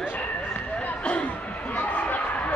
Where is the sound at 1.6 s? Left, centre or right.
Left.